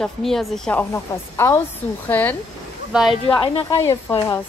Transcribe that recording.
Darf Mia sich ja auch noch was aussuchen, weil du ja eine Reihe voll hast.